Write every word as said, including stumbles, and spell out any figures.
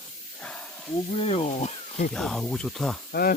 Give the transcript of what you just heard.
오구예요. 야, 오구 좋다.